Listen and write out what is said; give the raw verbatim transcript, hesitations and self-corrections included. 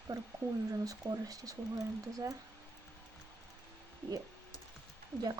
Паркую вже на скорості свого М Т З. Є. Дякую.